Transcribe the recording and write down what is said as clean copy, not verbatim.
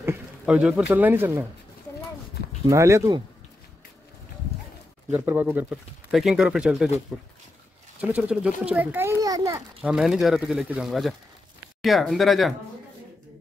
अभी जोधपुर चलना नहीं चलना? नहा लिया तू? घर पर भागो, घर पर पैकिंग करो, फिर चलते जोधपुर। चलो चलो चलो जोधपुर चलो। हाँ मैं नहीं जा रहा, तुझे लेके जाऊंगा, आजा। क्या अंदर आजा।